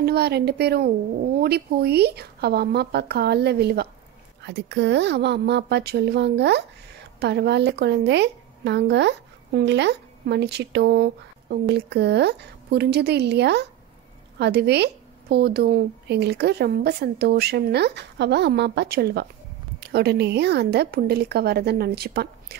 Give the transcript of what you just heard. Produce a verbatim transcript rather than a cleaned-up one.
பண்ணுவா, ரெண்டு பேரும் ஓடி போய் அவள் அம்மா அப்பா காலில் விழுவா. அதுக்கு அவள் அம்மா அப்பா சொல்லுவாங்க, பரவாயில்ல குழந்தை, நாங்கள் உங்களை மன்னிச்சிட்டோம், உங்களுக்கு புரிஞ்சது இல்லையா, அதுவே போதும், எங்களுக்கு ரொம்ப சந்தோஷம்னு அவள் அம்மா அப்பா சொல்லுவா. உடனே அந்த புண்டலிகா வரதன் நினச்சிப்பான்.